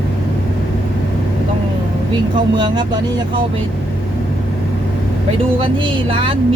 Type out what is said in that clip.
ต้องวิ่งเข้าเมืองครับ ตอนนี้จะเข้าไปดูกันที่ร้าน